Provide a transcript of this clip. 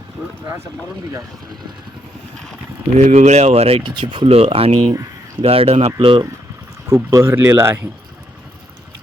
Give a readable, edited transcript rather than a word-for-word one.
वेगवेगळ्या व्हरायटीची फुलं आणि गार्डन आपलं खूप बहरलेलं आहे.